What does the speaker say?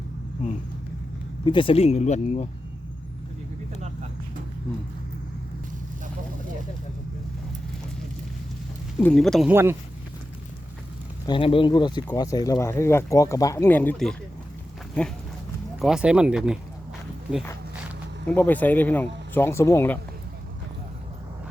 มีแต่สลิงล้วนๆบ่ รุ่นนี้บ่ต้องห่วน ไปนะเบิ่งดูเราสิก่อใส่ละว่าที่ว่ากอกระบะมันแม่นอยู่ติ นะ ก่อใส่มันเดี๋ยวนี้ นี่ ยังบ่ไปใส่เลยพี่น้อง2 ชั่วโมงแล้ว